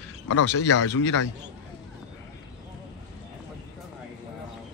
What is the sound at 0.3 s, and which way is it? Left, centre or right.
Speech, left.